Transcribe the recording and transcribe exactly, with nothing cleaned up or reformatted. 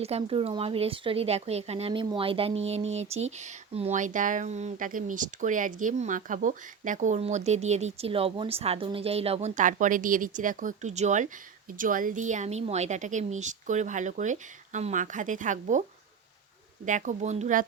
Welcome to Roma village story. দেখো এখানে আমি ময়দা নিয়ে নিয়েছি, ময়দাটাকে মিক্সড করে আজকে মাখাবো। দেখো ওর মধ্যে দিয়ে দিচ্ছি লবণ, স্বাদ অনুযায়ী লবণ। তারপরে দিয়ে দিচ্ছি দেখো একটু জল। জল দিয়ে আমি ময়দাটাকে মিক্সড করে ভালো করে মাখাতে থাকবো। দেখো বন্ধুরা।